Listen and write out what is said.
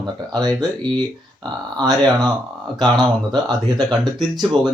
വന്നിട്ട്, അതായത് ഈ ആരെയാണോ കാണാൻ വന്നത് അദ്ദേഹത്തെ കണ്ട് തിരിച്ചു പോകുന്ന.